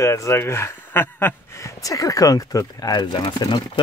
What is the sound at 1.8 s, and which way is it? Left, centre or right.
Speech, left.